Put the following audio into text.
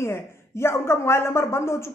है या उनका मोबाइल नंबर बंद हो चुका।